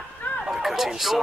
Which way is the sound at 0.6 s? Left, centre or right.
Centre.